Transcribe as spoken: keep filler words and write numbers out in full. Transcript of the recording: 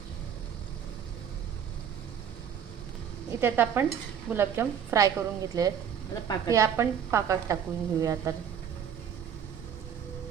इथे आता आपण गुलाबजाम फ्राय करून घेतले आहेत. आता पाकात हे आपण पाकात टाकून घेऊया आता.